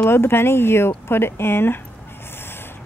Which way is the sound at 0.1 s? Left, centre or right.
Left.